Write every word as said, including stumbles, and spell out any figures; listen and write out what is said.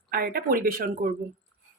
আর এটা পরিবেশন করব।